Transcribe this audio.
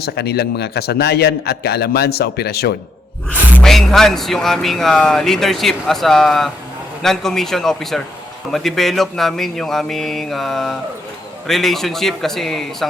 Sa kanilang mga kasanayan at kaalaman sa operasyon. Ma-enhance yung aming leadership as a non-commissioned officer. Ma-develop namin yung aming relationship kasi sa